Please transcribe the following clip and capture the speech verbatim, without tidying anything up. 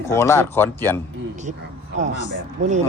โคราชขอนแก่น คลิป เขามาแบบ มื้อนี้